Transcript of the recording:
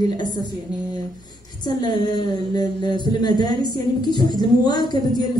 للأسف يعني حتى في المدارس يعني ما كاينش واحد المواكبه ديال.